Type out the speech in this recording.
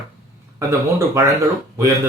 அந்த 3 பழங்களும் உயர்ந்த.